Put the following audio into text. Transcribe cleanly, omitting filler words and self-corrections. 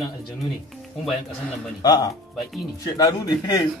Aljanu ne, kun ba 'yan ƙasan nan bane. A'a. Baki ne. Shedanu ne.